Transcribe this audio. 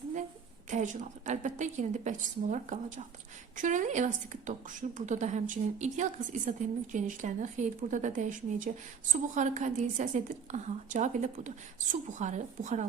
Təcil alır. Əlbəttə, yenə də bərk cisim olaraq qalacaqdır. Kürəli elastiki toqquşur. Burada da həmçinin ideal qaz izotermik genişlənir. Xeyr, burada da dəyişməyəcək. Su buxarı kondensasiya edir. Aha, cavab elə budur. Su buxarı buxar.